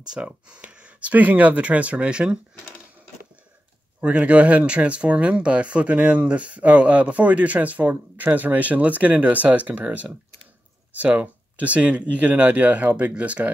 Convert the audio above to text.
So, speaking of the transformation, we're going to go ahead and transform him by flipping in the... Before we do transformation, let's get into a size comparison. So, just so you get an idea how big this guy